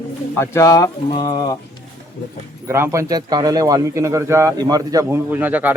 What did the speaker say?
आजच्या ग्रामपंचायत कार्यालय वाल्मिकीनगरच्या इमारतीच्या भूमिपूजनाच्या.